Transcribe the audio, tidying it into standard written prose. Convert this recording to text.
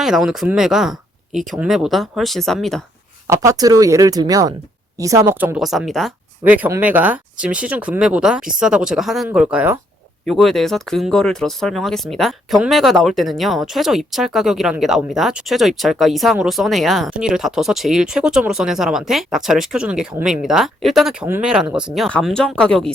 나오는 급매가 이 경매보다 훨씬 쌉니다. 아파트로 예를 들면 2, 3억 정도가 쌉니다. 왜 경매가 지금 시중 급매보다 비싸다고 제가 하는 걸까요? 요거에 대해서 근거를 들어서 설명하겠습니다. 경매가 나올 때는요, 최저 입찰 가격이라는 게 나옵니다. 최저 입찰가 이상으로 써내야 순위를 다퉈서 제일 최고점으로 써낸 사람한테 낙찰을 시켜주는 게 경매입니다. 일단은 경매라는 것은요, 감정 가격이